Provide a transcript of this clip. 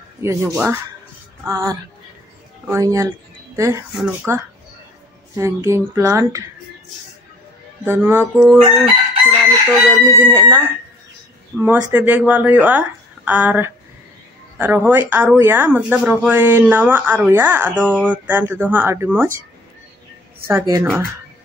ᱤᱭᱟᱹ ᱧᱚᱜᱚᱜᱼᱟ᱾ ᱟᱨ ᱱᱚᱜᱼᱚᱭ ᱧᱮᱞ ᱯᱮ ᱱᱚᱝᱠᱟ ᱦᱮᱝᱜᱤᱝ ᱯᱞᱟᱱᱴ᱾ ᱟᱫᱚ ᱱᱚᱣᱟ ᱠᱚ ᱛᱷᱚᱲᱟ ᱱᱤᱛᱚᱜ ᱜᱟᱨᱢᱤ ᱫᱤᱱ ᱦᱮᱡ ᱮᱱᱟ, ᱢᱚᱡᱽ ᱛᱮ ᱫᱮᱠᱷᱵᱷᱟᱞ ᱦᱩᱭᱩᱜᱼᱟ᱾ ᱟᱨ ᱨᱚᱦᱚᱭ ᱟᱹᱨᱩᱭᱟ, ᱢᱚᱛᱞᱚᱵ ᱨᱚᱦᱚᱭ ᱱᱟᱣᱟ ᱟᱹᱨᱩᱭᱟ, ᱟᱫᱚ ᱛᱟᱭᱚᱢ ᱛᱮᱫᱚ ᱦᱟᱸᱜ ᱟᱹᱰᱤ ᱢᱚᱡᱽ ᱥᱟᱜᱮᱱᱚᱜᱼᱟ᱾